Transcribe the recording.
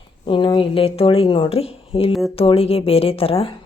ಇನ್ನು ಇಲ್ಲಿ ತೋಳಿಗೆ ನೋಡಿರಿ, ಇಲ್ಲಿ ತೋಳಿಗೆ ಬೇರೆ ಥರ.